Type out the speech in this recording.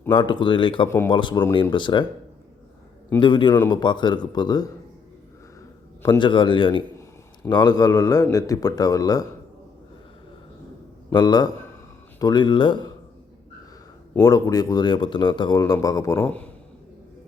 நாட்டு குதிரைகளை காப்போம் பாலசுப்ரமணியன் பேசுகிறேன். இந்த வீடியோவில் நம்ம பார்க்க இருப்பது பஞ்சகல்யாணி. நாலு கால் வெள்ளை, நெத்திப்பட்டா வெள்ளை, நல்லா தொழிலில் ஓடக்கூடிய குதிரையை பற்றின தகவல் தான் பார்க்க போகிறோம்.